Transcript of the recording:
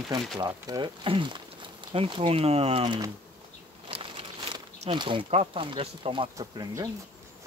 Întâmplat. Într-un cat am găsit o matcă plângând.